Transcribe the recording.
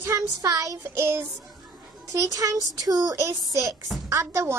Times 5 is 3 times 2 is 6. Add the 1.